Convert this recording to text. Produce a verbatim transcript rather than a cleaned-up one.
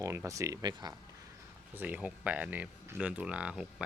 โอนภาษีไม่ขาด ภาษีหกแปดเนี่ยเดือนตุลาหกแปด